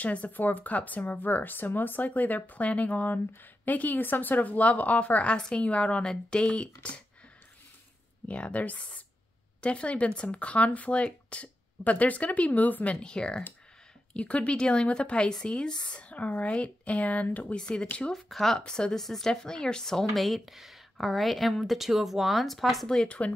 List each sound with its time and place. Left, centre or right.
0.0 s speech: left
8.3 s speech: left
12.9 s speech: centre
18.1 s speech: centre
23.0 s speech: left